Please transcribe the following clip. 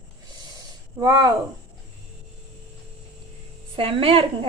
Wow, செம்மையாக இருக்குங்க.